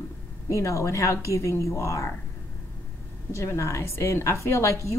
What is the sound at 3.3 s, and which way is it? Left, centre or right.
Speech, left.